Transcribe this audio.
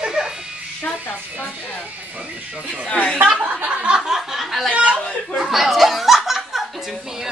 Shut the fuck up. Shut up. Sorry. I like that one. That too.